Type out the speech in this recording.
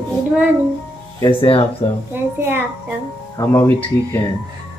Good morning. कैसे हैं आप सब? कैसे हैं आप सब? हम अभी ठीक हैं।